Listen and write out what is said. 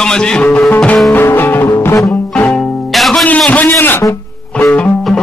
Masi. A ko ɲuman fɔ ɲɛna.